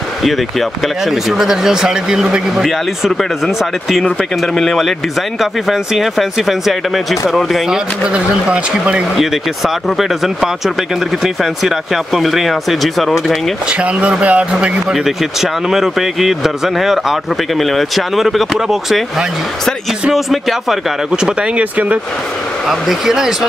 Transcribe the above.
ये देखिए आप कलेक्शन देखिए, 42 रुपये दर्जन, 3.5 रुपए की पड़ेगी। 42 रुपए डजन, 3.5 रुपए के अंदर मिलने वाले। डिजाइन काफी फैंसी है, fancy fancy item है। जी सर और दिखाएंगे। 60 रुपए दर्जन, 5 की पड़ेगी। ये देखिए 60 रुपए डजन, 5 रुपए के अंदर कितनी फैंसी राखी आपको मिल रही है यहाँ से। जी सर और दिखाएंगे। 96 रुपए, 8 रुपए की पड़ेगी। ये देखिए 96 रुपए की दर्जन है और 8 रुपए के मिलने वाले। 96 रुपए का पूरा बॉक्स है। हाँ जी। सर इसमें उसमें क्या फर्क आ रहा है, कुछ बताएंगे इसके अंदर? आप देखिए ना, इसमें।